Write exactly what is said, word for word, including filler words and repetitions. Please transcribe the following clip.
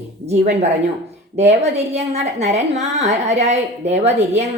ജീവൻ പറഞ്ഞു. ദേവതിര്യങ് നരന്മാരായി ദേവതിര്യങ്.